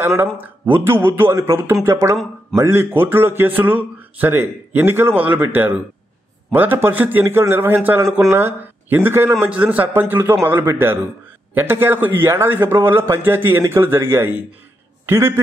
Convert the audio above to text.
అనడం, వద్దు వద్దు అని ప్రభుత్వం చెప్పడం, మళ్లీ కోర్టులో కేసులు. సరే, ఎన్నికలు మొదలుపెట్టారు. మొదట పరిషత్ ఎన్నికలు నిర్వహించాలనుకున్నా ఎందుకైనా మంచిదని సర్పంచులతో మొదలుపెట్టారు. ఎట్టకేలకు ఈ ఏడాది ఫిబ్రవరిలో పంచాయతీ ఎన్నికలు జరిగాయి. టీడీపీ.